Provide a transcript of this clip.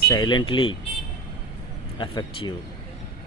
Silently affect you.